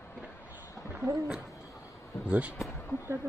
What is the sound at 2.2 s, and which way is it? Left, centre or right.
Speech, right.